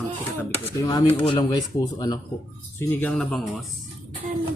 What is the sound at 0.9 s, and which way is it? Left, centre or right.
Speech, centre.